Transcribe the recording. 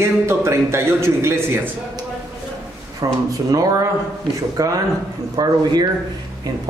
138 iglesias. From Sonora, Michoacán, and part over here, and